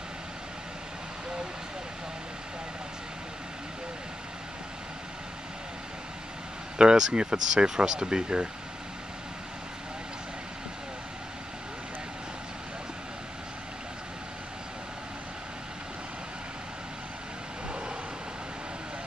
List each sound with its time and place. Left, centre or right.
6.8 s speech: right